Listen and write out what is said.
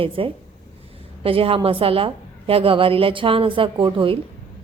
घ्यायचं आहे, म्हणजे हा मसाला ह्या गवारीला छान असा कोट होईल.